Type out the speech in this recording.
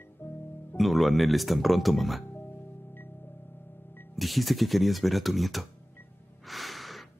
No lo anheles tan pronto, mamá. Dijiste que querías ver a tu nieto.